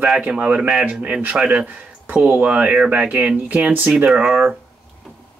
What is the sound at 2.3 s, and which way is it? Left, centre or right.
Speech, right.